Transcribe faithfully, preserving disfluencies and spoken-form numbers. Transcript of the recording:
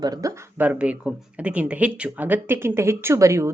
ಬರೆದು ಬರಬೇಕು. ಅದಕ್ಕಿಂತ ಹೆಚ್ಚು, ಅಗತ್ಯಕ್ಕಿಂತ ಹೆಚ್ಚು ಬರೆಯುವುದು.